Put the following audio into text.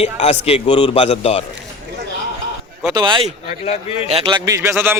আজকে গরুর বাজার দর কত ভাই? 1,20,000। 1,20,000। বেচা দাম।